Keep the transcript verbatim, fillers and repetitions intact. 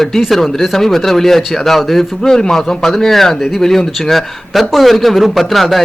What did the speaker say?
Teaser வந்துட்டு சமீபத்தில் வெளியாச்சு. அதாவது பிப்ரவரி மாதம் பதினேழாம் தேதி வெளியே வந்துச்சுங்க. தற்போது வரைக்கும் வெறும் பத்து நாள் தான்.